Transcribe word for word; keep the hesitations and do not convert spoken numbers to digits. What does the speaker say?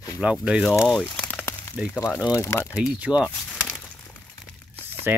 Khủng long đây rồi. Đây các bạn ơi, các bạn thấy gì chưa? Xe.